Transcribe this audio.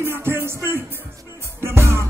Against me. Them.